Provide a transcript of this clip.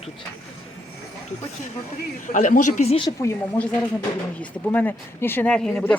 Тут. Тут. Але може пізніше поїмо, може зараз не будемо їсти, бо в мене ніж енергії не буде.